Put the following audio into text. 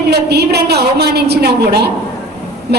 తీవ్రంగా అవమానించినా కూడా.